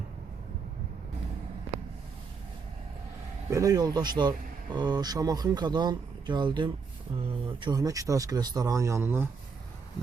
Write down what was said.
Belə yoldaşlar, Şamaxınkadan gəldim köhnə Kitayski restoranın yanına.